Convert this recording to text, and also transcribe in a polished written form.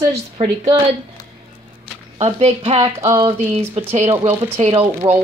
It's pretty good. A big pack of these real potato roll.